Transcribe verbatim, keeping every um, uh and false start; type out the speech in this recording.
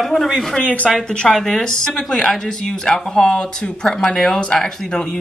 I'm gonna be pretty excited to try this. Typically, I just use alcohol to prep my nails. I actually don't use